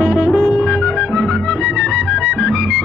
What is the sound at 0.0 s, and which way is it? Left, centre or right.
Music, centre.